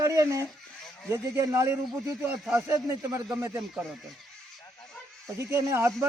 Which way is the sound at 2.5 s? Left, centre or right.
Right.